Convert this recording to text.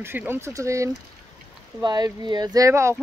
Entschieden umzudrehen, weil wir selber auch